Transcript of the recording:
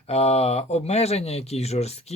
Обмеження якісь жорсткі.